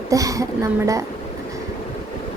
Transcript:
നമ്മുടെ.